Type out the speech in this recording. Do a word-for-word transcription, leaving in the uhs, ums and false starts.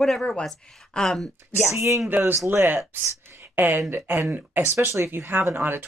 Whatever it was. Um, yes. Seeing those lips and, and especially if you have an auditory